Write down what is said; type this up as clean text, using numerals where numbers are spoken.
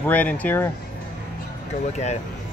Red interior. Go look at it.